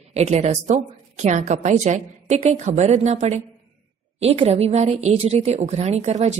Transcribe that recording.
એટલે રસ્તો ક્યાં કપાઈ જાય તે કંઈ ખબર જ ના પડે. એક રવિવારે એ જ રીતે ઉઘરાણી કરવા.